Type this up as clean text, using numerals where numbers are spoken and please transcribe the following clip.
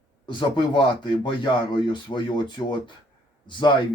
Запивати боярою свою оцю от зайві.